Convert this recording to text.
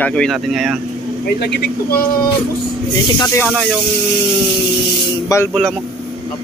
Gagawin natin ngayon. May lagitik to ka, boss. I-check natin yung ano, yung valvula mo.